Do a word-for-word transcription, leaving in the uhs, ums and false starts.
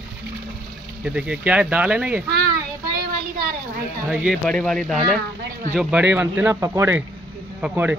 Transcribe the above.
ये देखिए क्या है, दाल है ना ये? हाँ, ये बड़े वाली दाल है भाई साहब। हाँ, ये बड़े वाली दाल है, हाँ, बड़े वाली। जो बड़े बनते ना पकौड़े, पकौड़े।